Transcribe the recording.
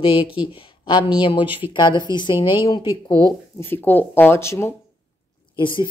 Dei aqui a minha modificada, fiz sem nenhum picô e ficou ótimo. Esse